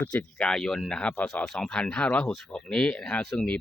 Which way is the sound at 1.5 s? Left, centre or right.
Centre.